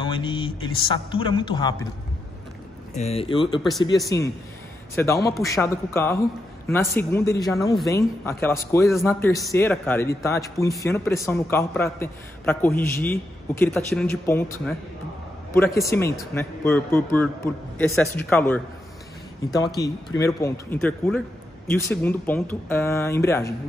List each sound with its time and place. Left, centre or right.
0.0 s a man's voice: centre
2.9 s speech: left
4.9 s a man's voice: centre
15.5 s a man's voice: centre